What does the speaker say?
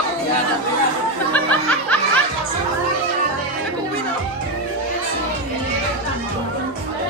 Nag-uwi na.